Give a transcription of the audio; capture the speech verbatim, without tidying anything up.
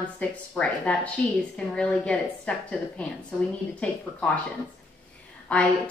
Nonstick spray. That cheese can really get it stuck to the pan, so we need to take precautions. I